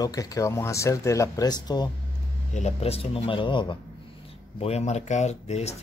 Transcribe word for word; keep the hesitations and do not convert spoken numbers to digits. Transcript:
Bloques que vamos a hacer del apresto, el apresto número dos, ¿va? Voy a marcar de este.